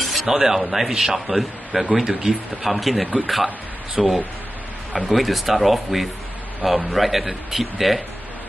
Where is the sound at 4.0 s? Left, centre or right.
Centre.